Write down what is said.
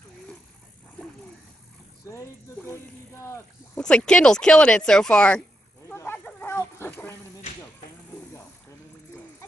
Save the baby ducks. Looks like Kendall's killing it so far. There you go. That doesn't help. Keep cramming them in and go. Cramming them in and go. Cramming them in and go.